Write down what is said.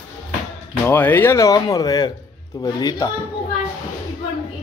No, ella le va a morder, tu Belita.